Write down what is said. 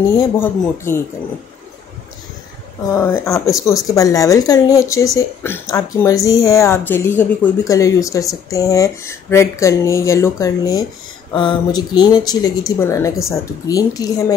है, बहुत मोटी नहीं करनी। आप इसको उसके बाद लेवल कर लें अच्छे से, आपकी मर्ज़ी है, आप जेली का भी कोई भी कलर यूज़ कर सकते हैं, रेड कर लें, येलो कर लें। मुझे ग्रीन अच्छी लगी थी बनाना के साथ तो ग्रीन की है।